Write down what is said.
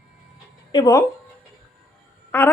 এবং আর।